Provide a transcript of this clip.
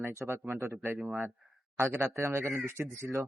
নাই, সবার কমেন্টও রিপ্লাই দিব। আর কালকে রাত্রে আমরা এখানে বৃষ্টি দিছিল।